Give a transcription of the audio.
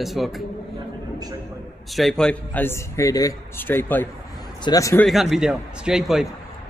As fuck. Straight pipe, as here there, straight pipe. So that's what we're going to be doing, straight pipe.